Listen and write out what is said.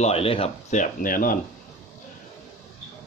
ร่อยเลยครับ แซ่บแน่นอน